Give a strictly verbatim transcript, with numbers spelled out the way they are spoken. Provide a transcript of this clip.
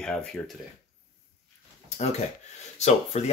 Have here today. Okay, so for the